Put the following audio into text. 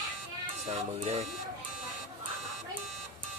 Size 10D.